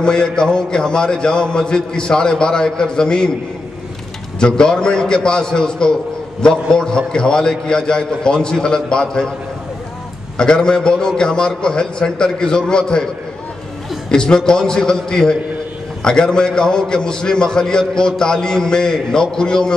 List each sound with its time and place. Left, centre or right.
0.0 s a man's voice: centre
4.4 s a man's voice: centre
10.3 s a man's voice: centre